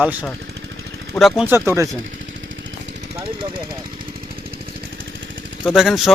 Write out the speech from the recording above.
লাল শাক। ওটা কোন শাক তো উঠেছেন? তো দেখেন।